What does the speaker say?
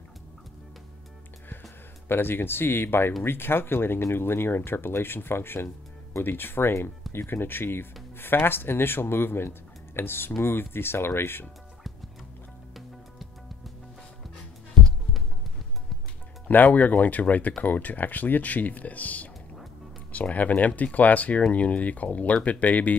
But as you can see, by recalculating a new linear interpolation function with each frame, you can achieve fast initial movement and smooth deceleration. Now we are going to write the code to actually achieve this. So I have an empty class here in Unity called Lerpit Baby.